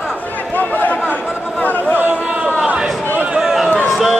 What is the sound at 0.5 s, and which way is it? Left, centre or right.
Chatter, left.